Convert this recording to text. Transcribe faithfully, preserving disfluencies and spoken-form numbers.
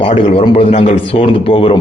பாடுகள் வரும்பொழுது நாங்கள் சோர்ந்து போகிறோம்.